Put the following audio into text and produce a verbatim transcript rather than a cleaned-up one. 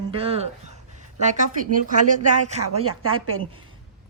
เดอร์ ลายกราฟิกนี้ลูกค้าเลือกได้ค่ะว่าอยากได้เป็น